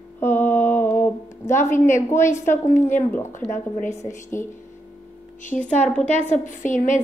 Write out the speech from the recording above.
David Negoi stă cu mine în bloc, dacă vrei să știi. Și s-ar putea să filmez.